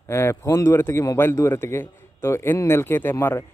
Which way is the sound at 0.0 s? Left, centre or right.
Left.